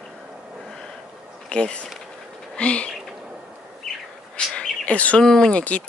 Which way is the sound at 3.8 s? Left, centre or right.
Centre.